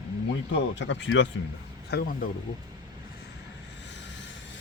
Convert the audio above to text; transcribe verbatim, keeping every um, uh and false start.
모니터 잠깐 빌려왔습니다. 사용한다 그러고.